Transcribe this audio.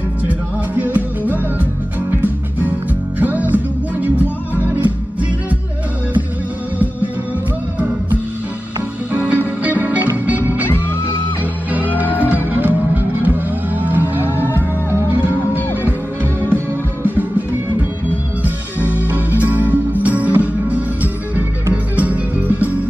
Lifted off you, 'cause the one you wanted didn't love you.